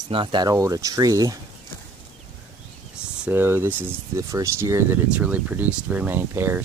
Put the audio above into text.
It's not that old a tree, so this is the first year that it's really produced very many pears.